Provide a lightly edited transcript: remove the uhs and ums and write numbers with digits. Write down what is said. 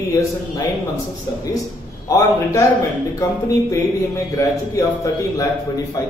Years and 9 months of service. On retirement, the company paid him a gratuity of 13,25,000.